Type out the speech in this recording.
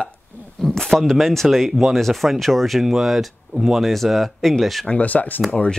Fundamentally, one is a French origin word, one is a English, Anglo-Saxon origin.